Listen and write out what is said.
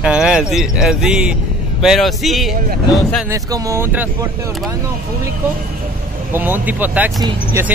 Ah, así, así. Pero sí, lo usan, es como un transporte urbano público, como un tipo taxi. Yo siento.